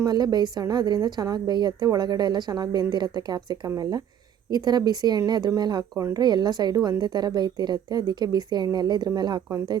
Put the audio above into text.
ಅಲ್ಲೇ ಬೇಯಿಸೋಣ, ಅದರಿಂದ ಚೆನ್ನಾಗಿ ಬೇಯುತ್ತೆ, ಒಳಗಡೆ ಎಲ್ಲ ಚೆನ್ನಾಗಿ ಬೆಂದಿರುತ್ತೆ ಕ್ಯಾಪ್ಸಿಕಮ್ ಎಲ್ಲ. ಈ ಥರ ಬಿಸಿ ಎಣ್ಣೆ ಅದ್ರ ಮೇಲೆ ಹಾಕ್ಕೊಂಡ್ರೆ ಎಲ್ಲ ಸೈಡು ಒಂದೇ ಥರ ಬೇಯ್ತಿರುತ್ತೆ. ಅದಕ್ಕೆ ಬಿಸಿ ಎಣ್ಣೆ ಎಲ್ಲ ಇದ್ರ ಮೇಲೆ ಹಾಕ್ಕೊತ.